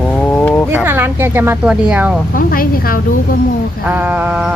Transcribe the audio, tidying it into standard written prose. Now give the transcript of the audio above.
นี่ ครับ ถ้าร้านแกจะมาตัวเดียว ของไผสิเขาดูก็โมค่ะ